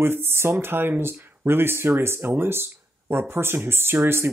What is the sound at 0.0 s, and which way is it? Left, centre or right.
Speech, right.